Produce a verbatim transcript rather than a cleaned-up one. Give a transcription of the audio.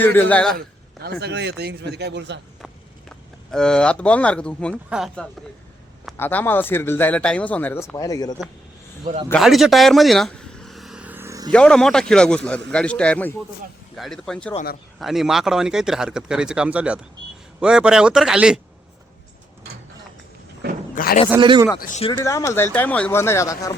शिर्डीला जायला. मला सगळं येतं इंग्लिश मध्ये, काय बोल सांग. अं, आता बोलणार का तू मग? हा, चालतंय. आता आम्हाला शिर्डीला जायला टाइमच होणार आहे तसं पाहायला गेलं तर. बरं. गाडीच्या टायरमध्ये ना एवढा मोठा खिळा घुसला गाडीच्या टायरमध्ये, गाडी तर पंक्चर होणार. आणि माकडावानी काहीतरी हरकत करायचं काम चालू आहे आता. ओय पर्या, उतर खाली. गाड्या चालल्या निघून. आता शिर्डीला आम्हाला जायला टाइम होणार आहे आता, कारण.